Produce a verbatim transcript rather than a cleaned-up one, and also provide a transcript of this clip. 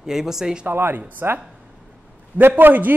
E aí você instalaria, certo? Depois disso,